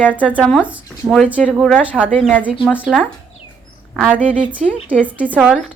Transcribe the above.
1 চা চামচ মরিচের গুঁড়া, স্বাদে ম্যাজিক মশলা, আর দিয়ে দিচ্ছি টেস্টি সল্ট।